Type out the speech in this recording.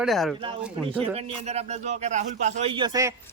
પડે હારું. છેલ્લા 19 સેકન્ડની અંદર આપણે જો કે રાહુલ પાછો આવી ગયો છે.